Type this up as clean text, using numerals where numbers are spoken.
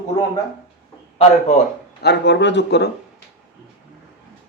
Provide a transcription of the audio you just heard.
করবো আমরা। আর এর পাওয়ারগুলো যোগ করো।